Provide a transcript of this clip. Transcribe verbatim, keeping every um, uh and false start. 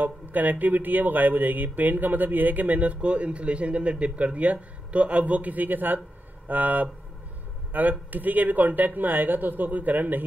Connectivity है वो गायब हो जाएगी। पेंट का मतलब ये है कि मैंने उसको इंसुलेशन के अंदर डिप कर दिया, तो अब वो किसी के साथ आ, अगर किसी के भी कांटेक्ट में आएगा तो उसको कोई करंट नहीं।